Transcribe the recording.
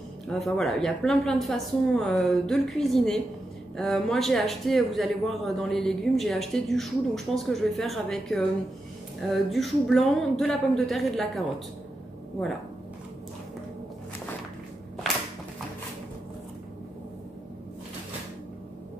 Enfin voilà, il y a plein plein de façons de le cuisiner. Moi j'ai acheté, vous allez voir dans les légumes, j'ai acheté du chou, donc je pense que je vais faire avec du chou blanc, de la pomme de terre et de la carotte. Voilà.